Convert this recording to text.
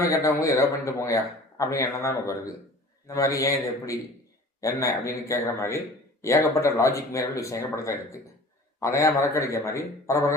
கெட்டவங்க ஏதோ பண்ணிட்டு போங்கயா அப்படின்னு எண்ணம் தான் நமக்கு வருது. இந்த மாதிரி ஏன் இது எப்படி என்ன அப்படின்னு கேட்குற மாதிரி ஏகப்பட்ட லாஜிக் மீறல் விஷயங்கள் படத்தில் இருக்குது. அதையே மறக்கடிக்கிற மாதிரி பரபர.